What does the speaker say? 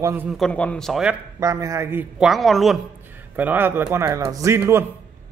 Con 6S 32 GB quá ngon luôn. Phải nói là con này là zin luôn.